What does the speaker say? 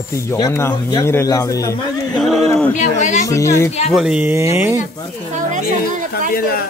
Tillona, mire la ve. Mi abuela sí, colín. También.